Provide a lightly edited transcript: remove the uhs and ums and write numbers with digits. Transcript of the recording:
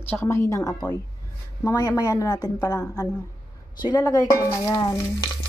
Tsaka mahinang apoy. Mamaya-maya na natin pala, ano. So, ilalagay ko na yan.